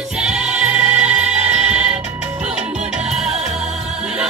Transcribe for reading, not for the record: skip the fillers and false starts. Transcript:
Humura.